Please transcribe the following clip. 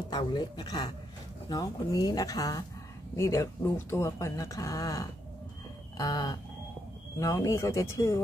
เต่าเล็กนะคะ น้องคนนี้นะคะ นี่เดี๋ยวดูตัวก่อนนะคะ น้องนี่ก็จะชื่อ